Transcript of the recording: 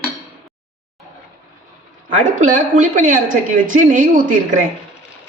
அடுப்பில் குழிப்பணியார சட்டி வச்சு நெய் ஊற்றிருக்கிறேன்.